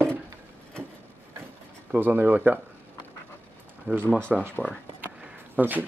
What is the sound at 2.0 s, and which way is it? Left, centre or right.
Speech, right.